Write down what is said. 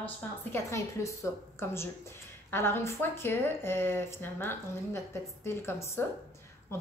Je pense. C'est 4 ans et plus, ça, comme jeu. Alors, une fois que finalement, on a mis notre petite pile comme ça, on